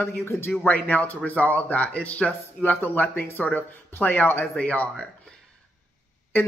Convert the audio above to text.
Nothing you can do right now to resolve that. It's just you have to let things sort of play out as they are. In